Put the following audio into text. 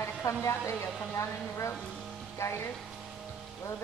Come down, there you go, come down in the rope and guide her. A little bit.